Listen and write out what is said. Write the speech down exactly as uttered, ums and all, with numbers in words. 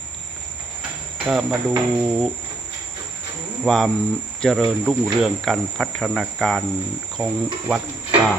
ก็มาดู ความเจริญรุ่งเรืองการพัฒนาการของวัดป่า